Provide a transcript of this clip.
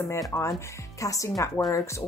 Submit on casting networks.